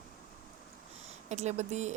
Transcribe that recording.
એટલે બધી.